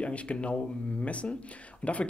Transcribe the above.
eigentlich genau messen? Und dafür